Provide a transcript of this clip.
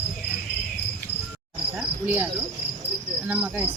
ಅಂತ ಉಳಿಯಾರು. ನಮ್ಮ ಮಗ ಹೆಸರು.